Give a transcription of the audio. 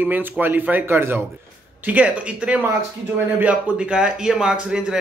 Mains qualify कर जाओगे। ठीक है, तो इतने मार्क्स की जो मैंने अभी आपको दिखाया, ये मार्क्स रेंज।